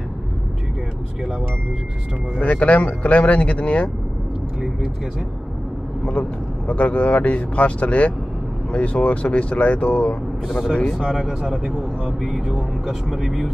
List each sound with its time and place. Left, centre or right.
2.3 s speech: left
6.7 s speech: left
11.0 s speech: centre